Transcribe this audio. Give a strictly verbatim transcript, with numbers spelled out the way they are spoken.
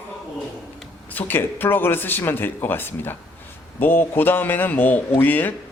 소켓 플러그를 쓰시면 될 것 같습니다. 뭐 그 다음에는 뭐 오일.